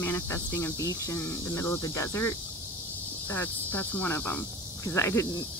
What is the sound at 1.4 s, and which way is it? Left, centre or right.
Speech, left.